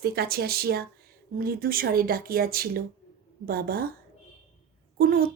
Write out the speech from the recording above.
কাছে আসিয়া মৃদু স্বরে ডাকিয়াছিল, বাবা। কোনো।